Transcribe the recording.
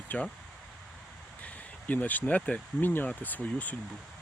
Життя і почнете міняти свою судьбу.